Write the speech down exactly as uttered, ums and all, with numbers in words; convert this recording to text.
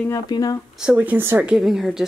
Up, you know? So we can start giving her just